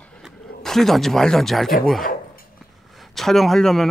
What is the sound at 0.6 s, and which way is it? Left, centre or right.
Speech, centre.